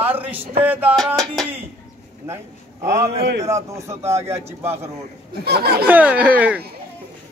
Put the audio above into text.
رشتے داراں دی نہیں۔ آ ویکھ تیرا دوست آ گیا چبا اخروٹ۔